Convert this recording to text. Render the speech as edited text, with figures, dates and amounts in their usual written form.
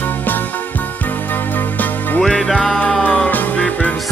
Way down deep inside.